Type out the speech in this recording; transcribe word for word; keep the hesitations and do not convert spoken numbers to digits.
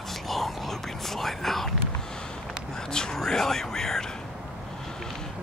This long looping flight out. That's really weird.